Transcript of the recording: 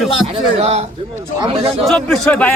2400 ভাই।